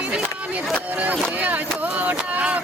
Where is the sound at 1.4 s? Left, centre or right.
Right.